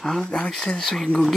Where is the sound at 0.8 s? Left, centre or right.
Centre.